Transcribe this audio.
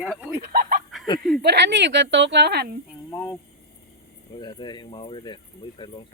บ่ทันหนีบกระตกแล้วหัน แหงเมา โอ้ยแต่ยังเมาอยู่เด้ บ่มีไผลง